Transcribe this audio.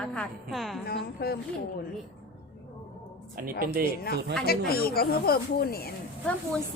ค่ะ ค่ะ น้องเพิ่มพูน อันนี้เป็นเด็กสูตรหวย จักปีก็คือเพิ่มพูนนี่อัน เพิ่มพูน